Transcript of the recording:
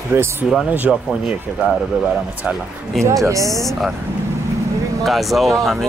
رستوران ژاپنیه که قراره ببرم الان. اینجاست. آره. غذا و همه.